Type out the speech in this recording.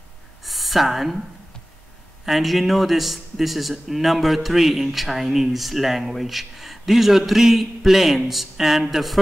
San, and you know this is number 3 in Chinese language. These are three planes, and the